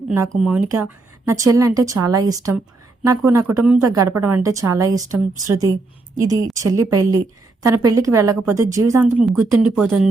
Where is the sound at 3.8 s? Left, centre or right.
Right.